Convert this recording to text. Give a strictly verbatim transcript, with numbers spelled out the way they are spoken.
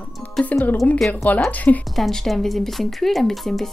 Bisschen drin rumgerollert. Dann stellen wir sie ein bisschen kühl, damit sie ein bisschen